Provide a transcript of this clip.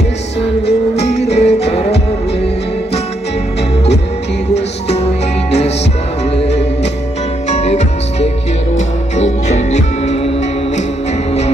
Es algo irreparable, contigo estoy inestable, de más te quiero acompañar.